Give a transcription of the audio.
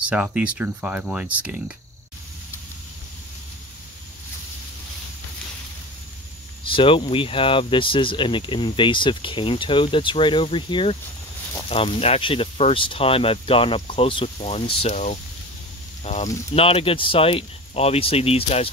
Southeastern five-line skink. So we have, this is an invasive cane toad that's right over here. Actually, the first time I've gone up close with one, so not a good sight. Obviously, these guys